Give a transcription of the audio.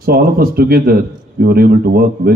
So all of us together, we were able to work very.